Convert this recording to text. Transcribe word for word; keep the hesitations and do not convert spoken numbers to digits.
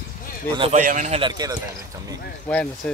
Una falla menos el arquero tal vez también. Bueno, sí.